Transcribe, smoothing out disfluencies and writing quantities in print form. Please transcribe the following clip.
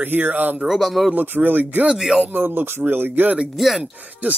Here, the robot mode looks really good. The alt mode looks really good. Again, just